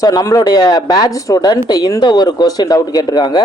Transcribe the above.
So நம்மளுடைய batch student இந்த ஒரு கொஸ்டின் டவுட் கேட்டிருக்காங்க.